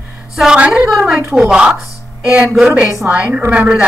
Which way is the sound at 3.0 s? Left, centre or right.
Centre.